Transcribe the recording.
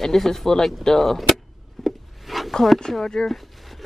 And this is for like the car charger.